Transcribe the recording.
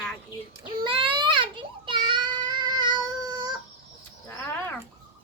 ากอีก แม่อยากกินเจ้า จ้า